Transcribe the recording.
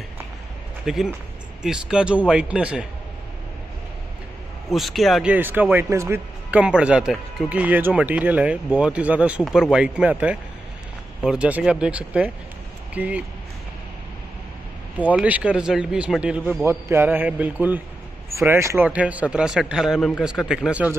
लेकिन इसका जो वाइटनेस है उसके आगे इसका वाइटनेस भी कम पड़ जाता है, क्योंकि ये जो मटेरियल है बहुत ही ज़्यादा सुपर वाइट में आता है। और जैसे कि आप देख सकते हैं कि पॉलिश का रिजल्ट भी इस मटेरियल पे बहुत प्यारा है, बिल्कुल फ्रेश लॉट है, 17 से 18 mm का इसका थिकनेस है। और